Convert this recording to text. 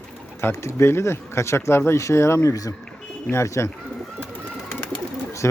Taktik belli de kaçaklarda işe yaramıyor bizim inerken.